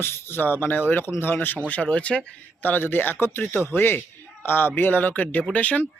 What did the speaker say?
মানে ওই রকম ধরনের সমস্যা রয়েছে, তারা যদি একত্রিত হয়ে বিএলআরওকে ডেপুটেশন।